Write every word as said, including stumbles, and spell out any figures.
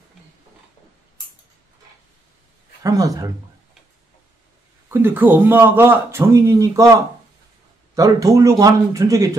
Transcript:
사람마다 다른 거예요. 근데 그 엄마가 정인이니까 나를 도우려고 하는 존재겠죠.